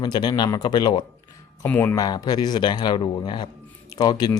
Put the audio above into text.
มันจะแนะนำมันก็ไปโหลดข้อมูลมาเพื่อที่จะแสดงให้เราดูเงี้ยครับ ก็กิน